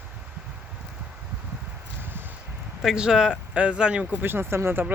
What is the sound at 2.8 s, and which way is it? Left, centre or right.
Speech, centre.